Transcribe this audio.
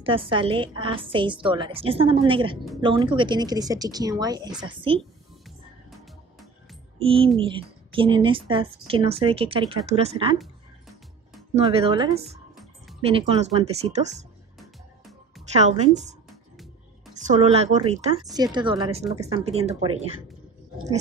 Esta sale a $6. Esta nada más negra. Lo único que tiene que dice DKNY es así. Y miren, tienen estas que no sé de qué caricatura serán. $9. Viene con los guantecitos. Calvin's. Solo la gorrita. $7 es lo que están pidiendo por ella.